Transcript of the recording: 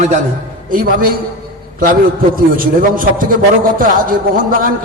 ময়দানে। এইভাবেই ক্লাবের উৎপত্তি হয়েছিল। এবং সবথেকে বড় কথা যে মোহনবাগান।